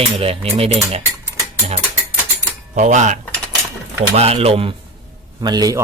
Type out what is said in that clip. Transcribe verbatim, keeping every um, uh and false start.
งอยู่เลยนี่ไม่เด้งแล้ว นะครับ เพราะว่า ผมว่าลม มัน leak.